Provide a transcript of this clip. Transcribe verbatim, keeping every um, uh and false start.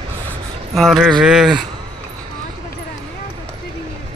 अरे रे।